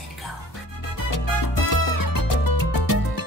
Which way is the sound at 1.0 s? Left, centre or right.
Left.